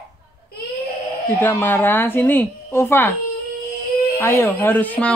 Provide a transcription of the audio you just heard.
Tidak marah. Sini, Ova. Ayo, harus mau.